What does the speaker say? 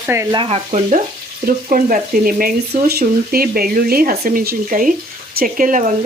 ಎಲ್ಲ ಹಾಕ್ಕೊಂಡು ರುಬ್ಕೊಂಡು ಬರ್ತೀನಿ. ಮೆಣಸು, ಶುಂಠಿ, ಬೆಳ್ಳುಳ್ಳಿ, ಹಸಿಮೆಣ್ಸಿನ್ಕಾಯಿ, ಚಕ್ಕೆ ಲವಂಗ.